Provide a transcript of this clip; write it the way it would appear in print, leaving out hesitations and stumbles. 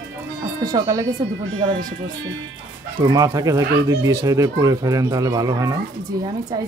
আজকে সকালে গেছে, দুপুর দিকে আবার এসে পড়ছে। তো মা থাকে থাকে যদি বিয়ে শাদী করে ফেলেন তাহলে ভালো হয় না? জি, আমি চাই।